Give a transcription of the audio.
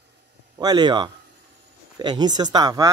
Olha aí, ó. Ferrinho sextavado.